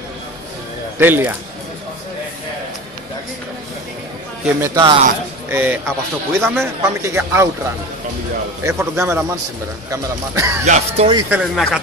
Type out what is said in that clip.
Τέλεια. Και μετά από αυτό που είδαμε, πάμε και για outrun. Έχω τον cameraman σήμερα. Cameraman. Γι' αυτό ήθελε να.